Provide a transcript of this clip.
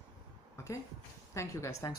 Okay, thank you guys. Thanks.